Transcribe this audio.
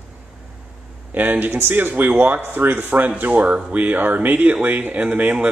And you can see as we walk through the front door, we are immediately in the main living